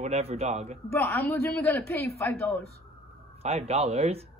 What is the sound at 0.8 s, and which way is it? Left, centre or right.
A man's voice, centre.